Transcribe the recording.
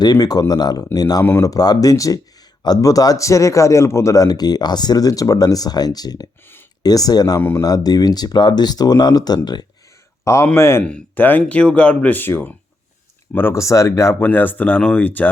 మీకు వందనాలు. నీ నామమును ప్రార్థించి అద్భుత ఆశ్చర్య కార్యాలు పొందడానికి, ఆశీర్వదించబడ్డానికి సహాయం చేయండి. ఏసయ్య నామమున దీవించి ప్రార్థిస్తూ ఉన్నాను తండ్రి, amen. Thank you. God bless you. మరొకసారి జ్ఞాపకం చేస్తున్నాను, ఈ.